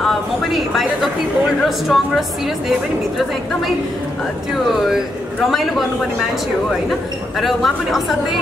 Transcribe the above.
म पनि बाहिर जति बोल्ड र स्ट्रङ र सिरियस देखे पनि भित्र चाहिँ एकदमै त्यो रमाइलो गर्नुपर्ने मान्छे हो होइन, र उहाँ पनि असाध्यै।